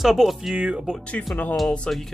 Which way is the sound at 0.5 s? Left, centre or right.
Right.